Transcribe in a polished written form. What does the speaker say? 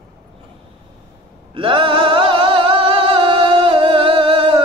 لا.